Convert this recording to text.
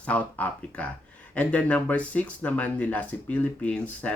South Africa. And then number 6 naman nila si Philippines,